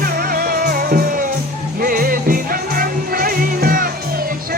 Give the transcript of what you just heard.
ఏ దినమందైనా.